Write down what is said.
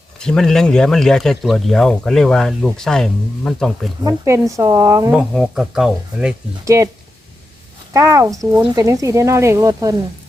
ที่มันเหลือมันเหลือแค่ตัวเดียว ก็เลยว่าลูกไส้มันต้องเป็นหก มันเป็น2 บ่หกกับเก้าก็เลยตี 790เป็นจังซี่เด้เนาะเลขรถเพิ่นน่ะ